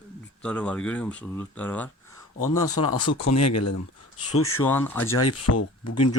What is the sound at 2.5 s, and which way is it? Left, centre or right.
Speech, left.